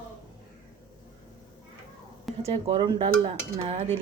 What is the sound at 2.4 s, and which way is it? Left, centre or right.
Speech, right.